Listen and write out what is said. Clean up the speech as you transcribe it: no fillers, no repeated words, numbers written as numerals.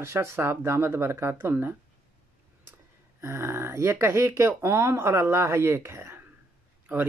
अरशद साहब दामत बरकातुम ने ये कही कि ओम और अल्लाह एक है और।